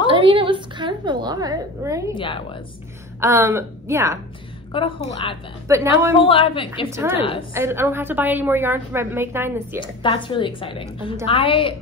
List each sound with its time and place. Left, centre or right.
0.1 s a sound: centre
2.1 s a woman's voice: centre
3.2 s a woman's voice: centre
4.7 s a woman's voice: centre
5.7 s a woman's voice: centre
6.1 s a woman's voice: centre
6.9 s a woman's voice: centre
9.8 s a woman's voice: centre